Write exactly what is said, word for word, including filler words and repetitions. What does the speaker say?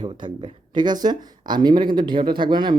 থাকবে, ঠিক আছে? আর মিমের কিন্তু ঢেউটা থাকবে না।